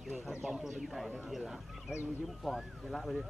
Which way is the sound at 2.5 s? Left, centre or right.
Centre.